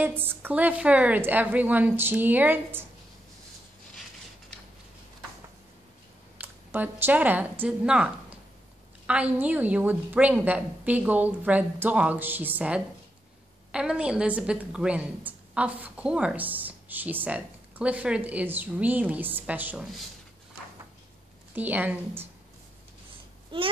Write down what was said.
It's Clifford, everyone cheered. But Jetta did not. I knew you would bring that big old red dog, she said. Emily Elizabeth grinned. Of course, she said. Clifford is really special. The end.